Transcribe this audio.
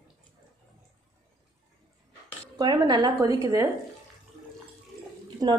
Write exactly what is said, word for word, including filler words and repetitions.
குழம்பு நல்லா கொதிக்குது. இப்போ நான்